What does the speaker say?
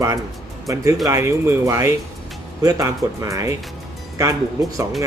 บัน บันทึกลายนิ้วมือไว้ เพื่อตามกฎหมาย การบุกรุกสองง